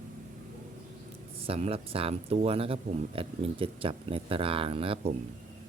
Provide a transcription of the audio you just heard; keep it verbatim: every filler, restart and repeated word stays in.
สำหรับ สาม ตัวนะครับผมแอดมินจะจับในตารางนะครับผม